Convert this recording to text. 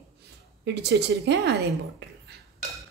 இடித்து வச்சுருக்கேன், அதையும் போட்டுடலாம்.